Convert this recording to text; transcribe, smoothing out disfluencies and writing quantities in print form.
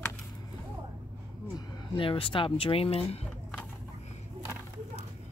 Never stop dreaming.